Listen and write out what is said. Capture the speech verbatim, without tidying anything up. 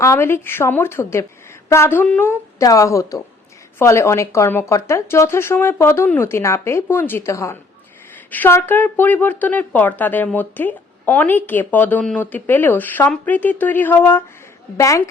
আওয়ামী লীগ সমর্থকদের প্রাধান্য দেওয়া হতো। ফলে অনেক কর্মকর্তা যথাসময়ে পদোন্নতি না পেয়ে বঞ্চিত হন। সরকার পরিবর্তনের পর তাদের মধ্যে অনেকে পদোন্নতি পেলেও সম্প্রতি তৈরি হওয়া ব্যাংক।